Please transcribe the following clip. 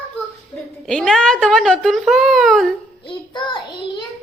এই না তোমার নতুন ফুল। এই তো এলিয়েন।